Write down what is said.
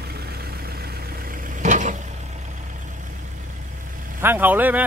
ทางเขาเลยไหม